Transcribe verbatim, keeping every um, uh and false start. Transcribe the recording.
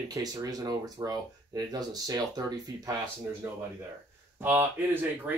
In case there is an overthrow and it doesn't sail thirty feet past and there's nobody there. Uh, it is a great